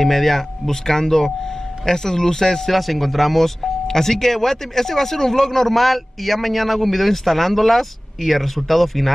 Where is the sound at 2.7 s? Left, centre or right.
Centre.